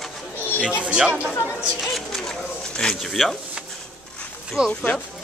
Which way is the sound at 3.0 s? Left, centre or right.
Centre.